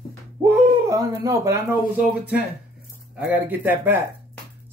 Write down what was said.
Woo, I don't even know, but I know it was over 10. I got to get that back.